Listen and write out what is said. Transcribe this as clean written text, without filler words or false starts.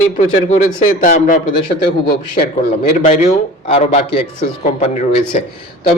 প্রচার করেছে তা আমরা আপনাদের সাথে হুবহু শেয়ার করলাম। এর বাইরেও আরও বাকি এক্সচেঞ্জ কোম্পানি রয়েছে। তবে।